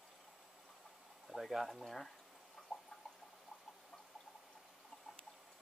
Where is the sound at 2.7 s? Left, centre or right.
Centre.